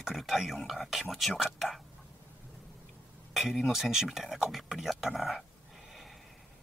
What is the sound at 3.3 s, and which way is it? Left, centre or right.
Speech, centre.